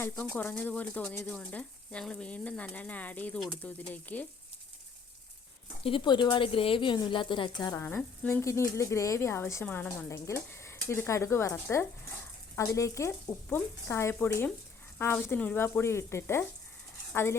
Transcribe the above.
അല്പം കുറഞ്ഞതുപോലെ തോന്നിയതുകൊണ്ട് ഞങ്ങൾ വീണ്ടും നല്ലെണ്ണ ആഡ് ചെയ്ത് കൊടുത്തു ഇതിലേക്ക്. ഇതിപ്പോൾ ഒരുപാട് ഗ്രേവി ഒന്നും ഇല്ലാത്തൊരു അച്ചാറാണ്. നിങ്ങൾക്ക് ഇനി ഇതിൽ ഗ്രേവി ആവശ്യമാണെന്നുണ്ടെങ്കിൽ ഇത് കടുക് വറുത്ത് അതിലേക്ക് ഉപ്പും കായപ്പൊടിയും ആവശ്യത്തിന് ഉലുവാപ്പൊടിയും ഇട്ടിട്ട് അതിലേക്ക്.